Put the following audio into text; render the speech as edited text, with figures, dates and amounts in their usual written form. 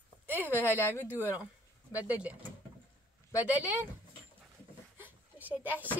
إيه هلا دورم. بدلن. بدلن.